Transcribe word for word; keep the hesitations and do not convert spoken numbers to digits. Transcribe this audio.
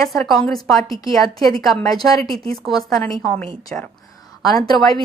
వైఎస్ఆర్ కాంగ్రెస్ పార్టీకి అత్యధిక మెజారిటీ తీసుకువస్తానని హామీ ఇచ్చారు. అనంతరం వైవి.